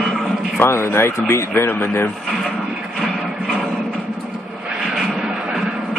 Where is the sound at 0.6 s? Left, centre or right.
Left.